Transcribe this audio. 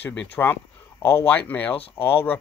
Trump, all white males, all